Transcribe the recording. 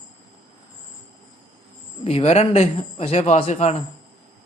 വിവരമുണ്ട്, പക്ഷേ ഫാസിഖാണ്.